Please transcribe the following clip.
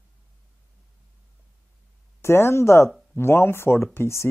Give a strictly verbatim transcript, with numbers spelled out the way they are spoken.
ten point one for the P C.